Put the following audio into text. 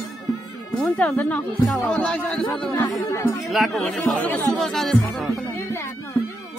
हुन्छ हुन्छ, नखुस्काऊ। लाग्यो भने भयो। शुभ कार्य।